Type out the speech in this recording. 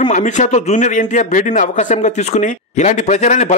Amit షాతో junior NTR భేటీని అవకాశంగా తీసుకుని ఇలాంటి ప్రచారాన్ని.